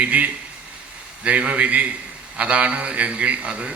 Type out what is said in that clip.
വിധി, ദൈവവിധി അതാണ് എങ്കിൽ അത്.